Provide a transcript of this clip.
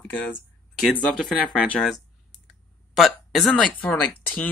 Because kids love the FNAF franchise. But isn't like for like teen